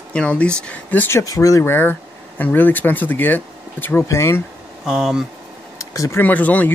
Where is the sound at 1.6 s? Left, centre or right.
Left.